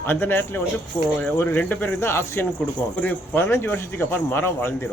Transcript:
அந்த நேரத்தில் வந்து ஒரு 2 பேருக்கு தான் ஆக்சிஜன் கொடுக்கும். ஒரு 15 வருஷத்துக்கு அப்புறம் மரம் வளர்ந்துடும்.